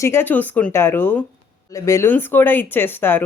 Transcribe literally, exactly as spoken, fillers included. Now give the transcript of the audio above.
మంచిగా చూసుకుంటారు. బెలూన్స్ కూడా ఇచ్చేస్తారు.